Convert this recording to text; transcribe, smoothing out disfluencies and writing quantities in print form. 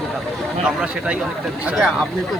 তো আমরা সেটাই অনেকটা বিশ্বাস। আচ্ছা, আপনি তো।